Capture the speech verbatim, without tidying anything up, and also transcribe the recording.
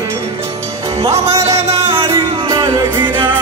മാമലനാടിനഴകിനാ.